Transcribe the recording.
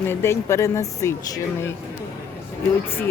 День перенасичений. І оці